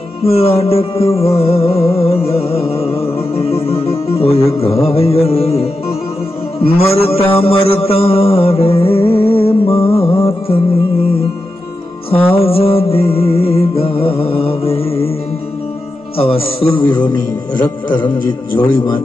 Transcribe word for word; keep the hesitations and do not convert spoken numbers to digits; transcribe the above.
લાડકવાયાને, તોય ઘાયલ મરતા મરતા રે માતની આઝાદી ગાવે. આવા સુરવીરોની રક્ત રંજિત જોડીમાં.